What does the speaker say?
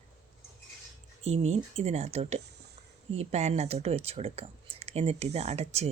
ഈ മീൻ ഇതിനകത്തോട്ട്, ഈ പാനിനകത്തോട്ട് വെച്ച് കൊടുക്കാം. എന്നിട്ടിത് അടച്ച്.